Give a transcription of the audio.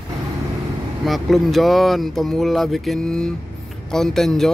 Maklum John, pemula bikin konten John.